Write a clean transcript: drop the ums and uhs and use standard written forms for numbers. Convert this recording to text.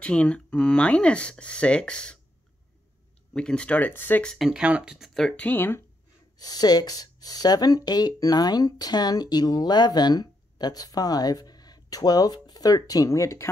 13 minus 6. We can start at 6 and count up to 13. 6, 7, 8, 9, 10, 11. That's 5, 12, 13. We had to count.